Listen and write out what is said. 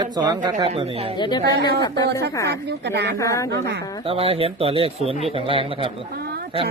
72ครับตัวนี้ เดี๋ยว ไปเอาตัวชัดๆอยู่กระดานเนาะค่ะ แต่ว่าเห็นตัวเลขศูนย์อยู่ข้างล่างนะครับ ข้าง